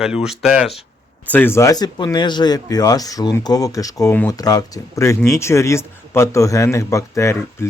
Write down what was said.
Калюж теж. Цей засіб понижує pH в шлунково-кишковому тракті, пригнічує ріст патогенних бактерій,